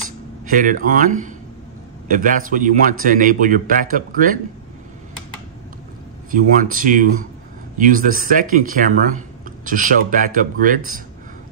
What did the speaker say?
Hit it on if that's what you want to enable your backup grid. If you want to use the second camera to show backup grids,